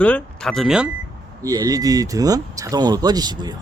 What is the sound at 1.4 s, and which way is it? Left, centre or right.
Speech, centre.